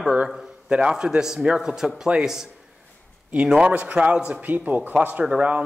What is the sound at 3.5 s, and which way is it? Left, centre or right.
A man's voice, centre.